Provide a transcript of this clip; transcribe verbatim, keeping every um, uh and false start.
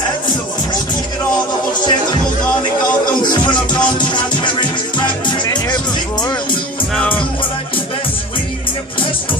So I won't get all the whole chance goes on and Gotham. When I'm gone, it's time to rap. Been here before? No. Do what I do best. You ain't even impressed.